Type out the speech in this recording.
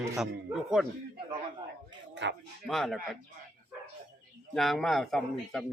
ครับ ทุกคน ครับ มาแล้วก็ย่างมาซ้ำนี่ซ้ำ